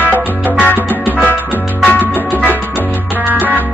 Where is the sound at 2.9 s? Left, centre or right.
Right.